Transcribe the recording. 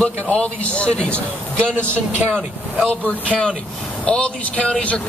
Look at all these cities, Gunnison County, Elbert County, all these counties are